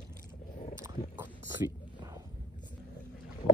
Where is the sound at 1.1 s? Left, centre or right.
Centre.